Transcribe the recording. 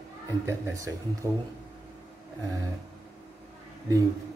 Interest là sự hứng thú. Đi.